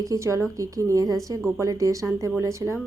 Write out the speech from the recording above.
দেখি চলো কী কী নিয়ে এসেছে। গোপালের ড্রেস আনতে বলেছিলাম।